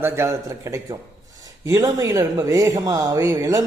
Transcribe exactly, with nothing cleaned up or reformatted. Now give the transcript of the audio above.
ஜாதகத்தில் கிடைக்கும். இளமையில் ரொம்ப வேகமாகவே இளம்.